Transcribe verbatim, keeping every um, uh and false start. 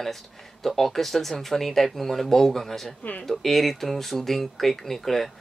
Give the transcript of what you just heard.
તો orchestral symphony ટાઈપનું મને બહુ ગમે છે. તો એ રીતનું સુધિંગ કંઈક નીકળે.